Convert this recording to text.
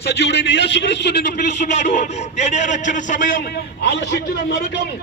సజీవుడైన యేసుక్రీస్తు నిన్ను పిలుస్తున్నాడు. నేడే రక్షణ సమయం, ఆలోచించిన నరకం.